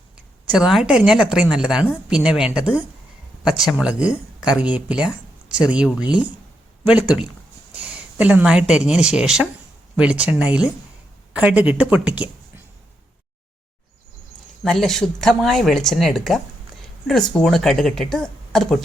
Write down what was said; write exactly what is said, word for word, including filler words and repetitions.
ചെറുതായിട്ട് അരിഞ്ഞാൽ അത്രയും നല്ലതാണ്. പിന്നെ വേണ്ടത് പച്ചമുളക്, കറിവേപ്പില, ചെറിയ ഉള്ളി, വെളുത്തുള്ളി. ഇതെല്ലാം നന്നായിട്ട് അരിഞ്ഞതിന് ശേഷം വെളിച്ചെണ്ണയിൽ കടുകിട്ട് പൊട്ടിക്കുക. നല്ല ശുദ്ധമായ വെളിച്ചെണ്ണ എടുക്കുക. ഒരു സ്പൂണ് കടുകിട്ടിട്ട് അത് പൊട്ടി.